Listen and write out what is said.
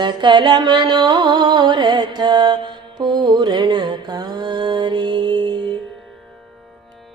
सकल मनोरथ पूरणकारी.